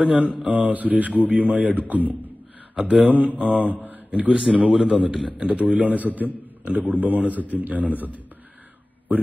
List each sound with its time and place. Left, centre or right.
0.0 s a man's voice: right
2.8 s speech: right
3.4 s a man's voice: right
3.8 s a sound: right
4.3 s a man's voice: right